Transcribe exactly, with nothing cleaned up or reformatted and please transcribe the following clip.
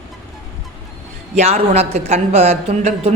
யார் உனக்கு கண்ப துண்ட.